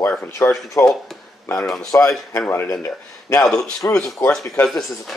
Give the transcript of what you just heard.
Wire from the charge control, mount it on the side, and run it in there. Now the screws, of course, because this is a